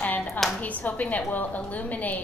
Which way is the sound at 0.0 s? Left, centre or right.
Centre.